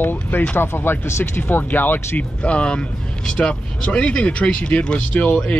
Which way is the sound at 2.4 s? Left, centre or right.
Left.